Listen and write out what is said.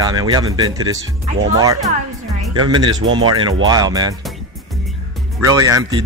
Man, we haven't been to this Walmart. I told you I was right. We haven't been to this Walmart in a while, man. Really empty.